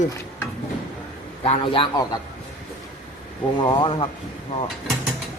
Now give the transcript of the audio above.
การเอายางออกจาก วงล้อนะครับก็